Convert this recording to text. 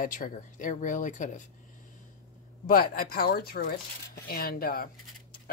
Trigger. It really could have. But I powered through it, and I